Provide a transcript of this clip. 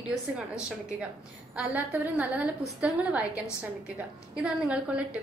Videos കാണാൻ ശ്രമിക്കുക. അല്ലാത്തവർ നല്ല നല്ല പുസ്തകങ്ങൾ വായിക്കാൻ ശ്രമിക്കുക. ഇതാണ് നിങ്ങൾക്കുള്ള ടിപ്പ്.